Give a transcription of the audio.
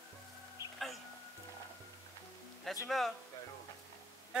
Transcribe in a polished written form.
Ndisịme o.